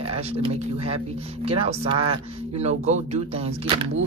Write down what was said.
Actually make you happy. Get outside, you know, go do things, get moving.